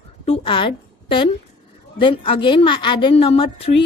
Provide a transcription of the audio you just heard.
to add 10. Then again my addend number 3